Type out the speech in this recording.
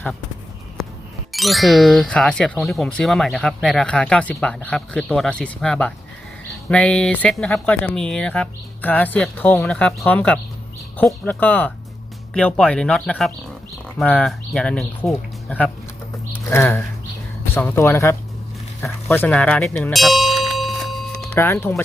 ครับ นี่คือขาเสียบธงที่ผมซื้อมาใหม่นะครับ ในราคา 90 บาทนะครับ คือตัวละ 45 บาท ในเซ็ตนะครับก็จะมีนะครับขาเสียบธงนะครับ พร้อมกับ พุกแล้วก็ เกลียวปล่อยหรือน็อตนะครับ มาอย่างละหนึ่งคู่นะครับ สองตัวนะครับ โฆษณาร้านนิดนึงนะครับ ร้านธง